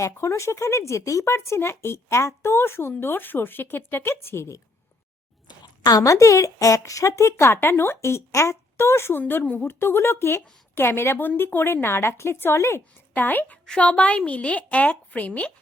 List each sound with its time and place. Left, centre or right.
0.0 s speech: left
5.5 s speech: left; by 9.6 s centre
9.6 s speech: left
13.1 s a woman's voice: left